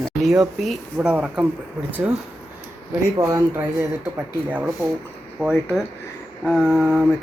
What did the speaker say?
ലിയോപ്പി ഇവിടെ ഉറക്കം പിടിച്ചു. വെളിയിൽ പോകാൻ ട്രൈ ചെയ്തിട്ട് പറ്റിയില്ല. അവൾ പോയിട്ട്.